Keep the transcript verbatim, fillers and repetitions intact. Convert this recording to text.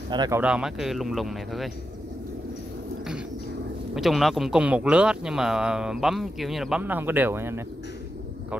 Đây là cậu đo mấy cái lùng lùng này thử đi. Nói chung nó cũng cùng một lứa hết nhưng mà bấm kiểu như là bấm nó không có đều nha anh em. Cậu.